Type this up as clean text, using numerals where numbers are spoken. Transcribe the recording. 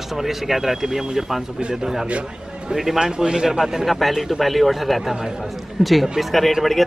Customer की शिकायत रहती है भैया मुझे 500 पीस दे दो, 1000 दे दो, तो ये डिमांड पूरी नहीं कर पाते। इनका पहली टू पहली ऑर्डर रहता है हमारे पास। जी। तब इसका रेट बढ़ गया।